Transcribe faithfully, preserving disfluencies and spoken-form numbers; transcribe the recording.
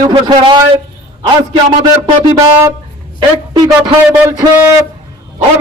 উপসরায় আজকে আমাদের প্রতিবাদ একটি কথাই বলছে।